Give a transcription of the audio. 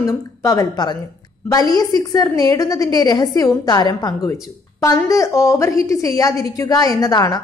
Powell പറഞ്ഞു. വലിയ sixer നേടുന്നതിന്റെ രഹസ്യവും താരം പങ്കുവച്ചു. പന്ത് ഓവർഹിറ്റ് ചെയ്യാതിരിക്കുക എന്നതാണ്.